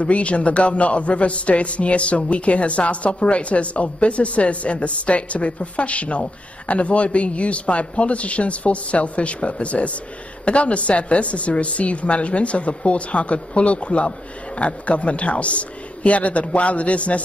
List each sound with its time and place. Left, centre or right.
0.0 s a man's voice: left